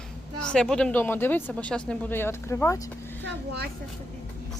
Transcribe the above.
Да. Все, будемо вдома дивитися, бо зараз не буду я відкривати. Це Вася собі.